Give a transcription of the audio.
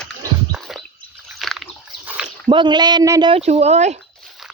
เบิ่งแล่นนะเด้อชูเอ้ย